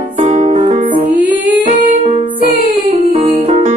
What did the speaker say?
C, C.